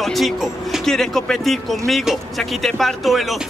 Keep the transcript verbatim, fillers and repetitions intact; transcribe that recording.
Chico, ¿quieres competir conmigo? Si aquí te parto el hocico.